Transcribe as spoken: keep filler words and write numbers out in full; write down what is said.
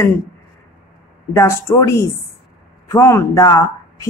The stories from the.